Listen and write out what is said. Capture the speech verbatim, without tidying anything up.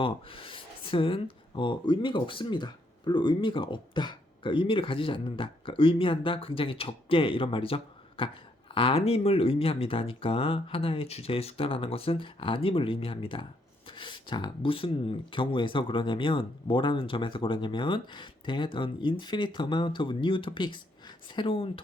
것은 어, 의미가 없습니다. 별로 의미가 없다. 그러니까 의미를 가지지 않는다. 그러니까 의미한다. 굉장히 적게 이런 말이죠. 그러니까 아님을 의미합니다니까 하나의 주제에 숙달하는 것은 아님을 의미합니다. 자, 무슨 경우에서 그러냐면, 뭐라는 점에서 그러냐면 that an infinite amount of new topics, 새로운.